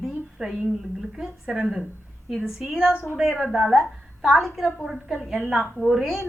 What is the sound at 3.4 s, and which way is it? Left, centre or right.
A woman's voice, centre.